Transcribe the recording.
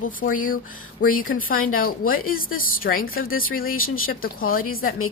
For you, where you can find out what is the strength of this relationship, the qualities that make